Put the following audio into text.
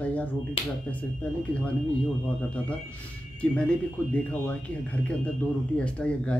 या रोटी के साथ पैसे। पहले के ज़माने में ये हुआ करता था कि मैंने भी खुद देखा हुआ है कि घर के अंदर दो रोटी एक्स्ट्रा या गाय।